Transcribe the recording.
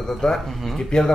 ta, ta, ta, que pierda.